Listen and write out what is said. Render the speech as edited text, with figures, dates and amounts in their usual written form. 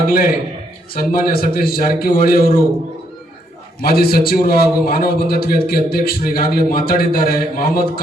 ಈಗಾಗಲೇ ಸನ್ಮಾನ್ಯ ಸತೀಶ್ ಜಾರಕಿಹೊಳಿ ಅವರು, ಮಾಜಿ ಸಚಿವರು ಹಾಗೂ ಮಾನವ ಬಂಧುತ್ವ ವೇದಿಕೆ ಅಧ್ಯಕ್ಷರು ಈಗಾಗಲೇ ಮಾತಾಡಿದ್ದಾರೆ. ಮಹಮ್ಮದ್.